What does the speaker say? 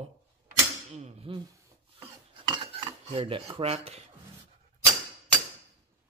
Hear that crack.